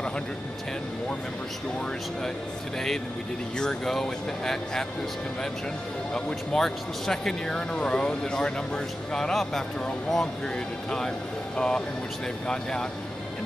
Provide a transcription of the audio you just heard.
110 more member stores today than we did a year ago at this convention, which marks the second year in a row that our numbers have gone up after a long period of time in which they've gone down.